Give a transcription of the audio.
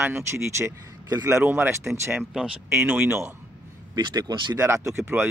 Ci dice che la Roma resta in Champions e noi no, visto e considerato che probabilmente.